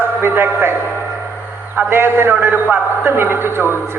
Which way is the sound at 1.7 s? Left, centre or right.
Right.